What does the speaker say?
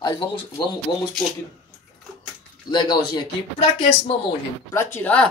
Aí vamos pôr aqui legalzinho aqui. Pra que esse mamão, gente? Pra tirar.